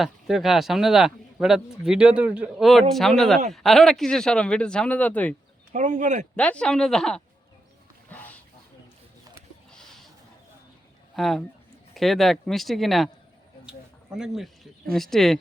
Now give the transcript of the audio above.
তুই খা, সামনে যা বেটা, ভিডিও তো ওঠ, সামনে যা। আর ওটা কিসের সরম, ভিডিও সামনে যা তুই। সরম করে। দেখ সামনে যা। হ্যাঁ খেয়ে দেখ মিষ্টি কিনা। অনেক মিষ্টি। মিষ্টি।